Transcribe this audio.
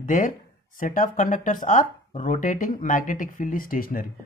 There set of conductors are rotating, magnetic field is stationary.